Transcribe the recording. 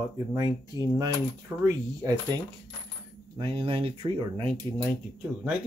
In 1993, I think. 1993 or 1992.